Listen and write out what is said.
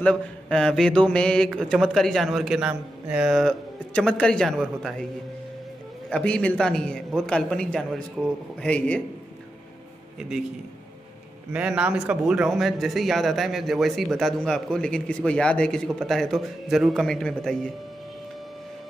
मतलब वेदों में एक चमत्कारी जानवर के नाम, चमत्कारी जानवर होता है ये, अभी मिलता नहीं है, बहुत काल्पनिक जानवर इसको है ये। ये देखिए, मैं नाम इसका भूल रहा हूँ, मैं जैसे ही याद आता है मैं वैसे ही बता दूंगा आपको, लेकिन किसी को याद है, किसी को पता है तो ज़रूर कमेंट में बताइए।